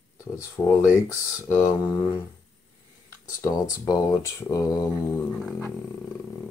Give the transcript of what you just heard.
So it's four lakes. It starts about